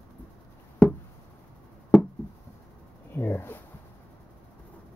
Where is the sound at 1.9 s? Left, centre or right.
Centre.